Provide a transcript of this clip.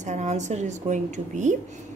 Our answer is going to be